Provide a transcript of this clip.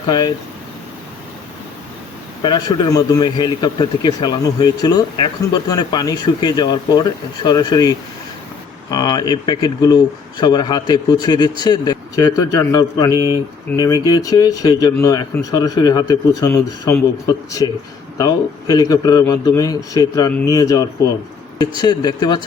প্যারাশুটের মাধ্যমে হেলিকপ্টার থেকে ফেলানো হয়েছিল। এখন বর্তমানে পানি শুকিয়ে যাওয়ার পর সরাসরি এই প্যাকেটগুলো সবার হাতে পৌঁছে দিচ্ছে। যেহেতু ঝর্ণার পানি নেমে গিয়েছে, সেই জন্য এখন সরাসরি হাতে পৌঁছানো সম্ভব হচ্ছে, তাও হেলিকপ্টারের মাধ্যমে সেই ত্রাণ নিয়ে যাওয়ার পর দিচ্ছে। দেখতে পাচ্ছেন।